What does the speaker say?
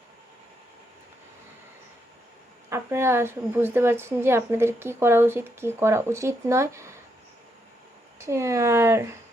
আপনারা বুঝতে পারছেন যে আপনাদের কী করা উচিত, কী করা উচিত নয়। আর।